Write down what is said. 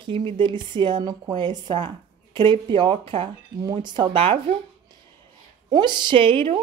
Aqui me deliciando com essa crepioca muito saudável. Um cheiro.